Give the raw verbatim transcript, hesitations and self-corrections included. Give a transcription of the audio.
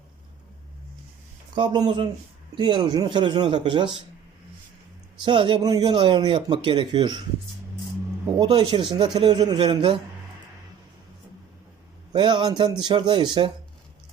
Kablomuzun diğer ucunu televizyona takacağız. Sadece bunun yön ayarını yapmak gerekiyor. Bu oda içerisinde televizyon üzerinde veya anten dışarıda ise.